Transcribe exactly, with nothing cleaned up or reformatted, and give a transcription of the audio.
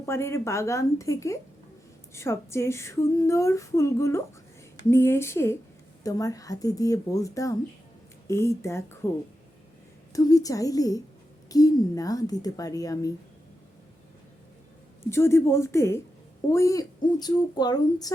পাড়ের বাগান থেকে সবচেয়ে সুন্দর ফুলগুলো নিয়ে এসে তোমার হাতে দিয়ে বলতাম, এই দেখো, তুমি চাইলে কি না দিতে পারি আমি। যদি বলতে ওই উঁচু করমচা।